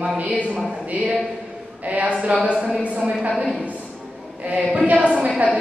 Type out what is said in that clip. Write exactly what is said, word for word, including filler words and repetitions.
Uma mesa, uma cadeira, é, as drogas também são mercadorias. É, por que elas são mercadorias?